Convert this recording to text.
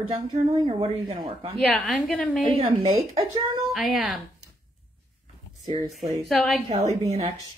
Junk journaling, or what are you going to work on? Yeah, I'm going to make... Are you going to make a journal? I am. Seriously. So Kelly being extra.